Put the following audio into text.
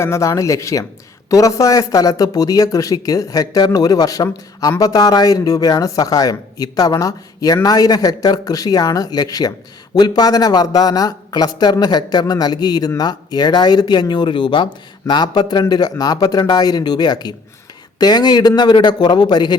എന്നതാണ് ലക്ഷ്യം. തുറസായ സ്ഥലത്ത് പുതിയ കൃഷിക്ക് ഹെക്ടറിന് ഒരു വർഷം 56,000 രൂപയാണ് സഹായം. ഇത്തവണ 8,000 ഹെക്ടർ കൃഷിയാണ് ലക്ഷ്യം. ഉൽപാദന വർധന ക്ലസ്റ്ററിന് ഹെക്ടറിന് നൽകിയിരുന്ന 7,500 രൂപ 42,000 രൂപയാക്കി. തേങ്ങയിടുന്നവരുടെ കുറവ്.